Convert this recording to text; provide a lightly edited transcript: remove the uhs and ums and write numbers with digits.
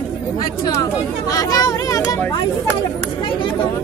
اچھا۔ آ جا اورے، آ جا۔